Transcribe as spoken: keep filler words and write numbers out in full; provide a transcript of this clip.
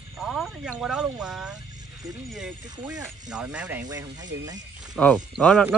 Đó, nó văng qua đó luôn mà. Chỉ về cái cuối á. Rồi méo đèn của em không thấy gì mấy. Ồ, đó nó, nó.